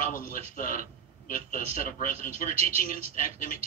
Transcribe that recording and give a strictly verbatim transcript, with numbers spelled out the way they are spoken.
Problem with uh, with the set of residents. We're a teaching academic.